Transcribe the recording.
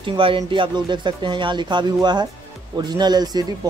Warranty आप लोग देख सकते हैं, यहाँ लिखा भी हुआ है। Original LCD।